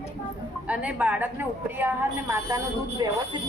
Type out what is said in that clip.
અને બાળકને ઉપરી આહાર ને માતાનું દૂધ વ્યવસ્થિત.